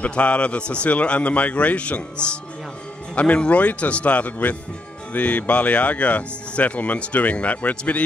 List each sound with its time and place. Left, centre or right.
0.0 s speech: left